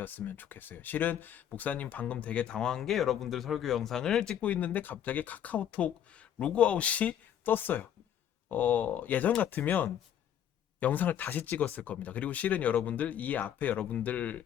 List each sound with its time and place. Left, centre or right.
0.0 s speech: left; by 4.4 s centre
4.4 s speech: left